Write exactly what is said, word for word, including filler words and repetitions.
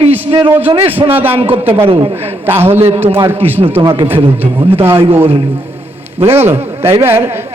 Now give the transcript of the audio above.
কৃষ্ণের ওজনে সোনা দান করতে পারো, তাহলে তোমার কৃষ্ণ তোমাকে ফেরত দেবো। তাই গৌর। বোঝা গেল? তাই এবার।